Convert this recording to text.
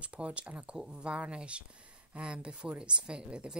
Podge and a coat of varnish before it's the